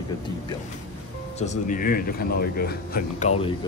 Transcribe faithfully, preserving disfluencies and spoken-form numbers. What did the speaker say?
一个地标，就是你远远就看到一个很高的一个。